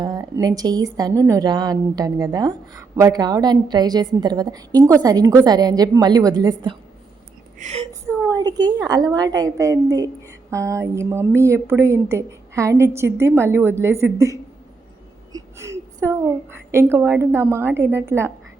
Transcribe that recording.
నేను చేయిస్తాను నువ్వు రా అంటాను కదా, వాడు రావడానికి ట్రై చేసిన తర్వాత ఇంకోసారి ఇంకోసారి అని చెప్పి మళ్ళీ వదిలేస్తాం. సో వాడికి అలవాటు అయిపోయింది, ఈ మమ్మీ ఎప్పుడు ఇంతే, హ్యాండ్ ఇచ్చిద్ది మళ్ళీ వదిలేసిద్ది. సో ఇంక వాడు నా మాట వినట్లా.